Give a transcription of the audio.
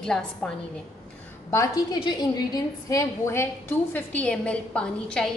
गिलास पानी लें। बाकी के जो इंग्रेडिएंट्स हैं वो है 250 ml पानी चाहिए।